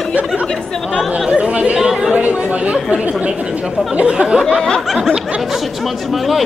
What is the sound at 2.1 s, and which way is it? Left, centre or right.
Speech, right.